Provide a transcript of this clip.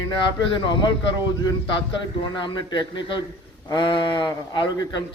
નિર્ણય આપ્યો છે એનો અમલ કરવો જોઈએ અને તાત્કાલિક ધોરણે અમને ટેકનિકલ આરોગ્ય.